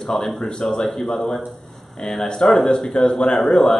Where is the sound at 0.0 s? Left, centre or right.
Centre.